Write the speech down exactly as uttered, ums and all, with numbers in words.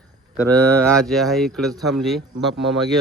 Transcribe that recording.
तर आजी आहे इकडेच थांबली, बाप मामा गेलो.